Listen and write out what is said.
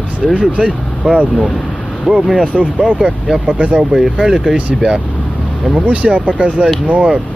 Решил писать про одну. Была бы у меня селфи-палка, я показал бы и Халика, и себя. Я могу себя показать, но.